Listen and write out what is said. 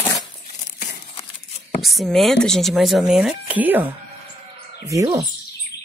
O cimento, gente, mais ou menos aqui, ó. Viu?